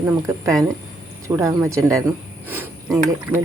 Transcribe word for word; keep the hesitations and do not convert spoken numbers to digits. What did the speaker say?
നമുക്ക് പാന് ചൂടാകാൻ വെച്ചിട്ടുണ്ടായിരുന്നു. അതിൽ.